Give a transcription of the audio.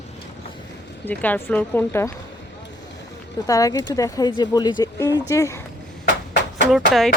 যে কার ফ্লোর কোনটা। তো তার আগে একটু দেখাই যে বলি যে এই যে ফ্লোরটা।